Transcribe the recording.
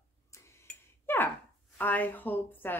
Yeah, I hope that